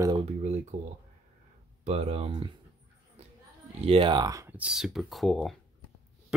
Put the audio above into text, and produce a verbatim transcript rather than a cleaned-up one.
That would be really cool. But, um, yeah, it's super cool.